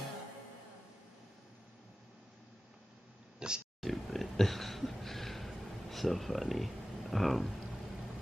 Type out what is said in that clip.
Stupid. So funny.